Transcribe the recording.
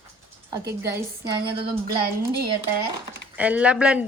Okay guys, ഞാനതൊന്ന് blend ചെയ്യട്ടെ. എല്ലാ ബ്ലെൻഡ്.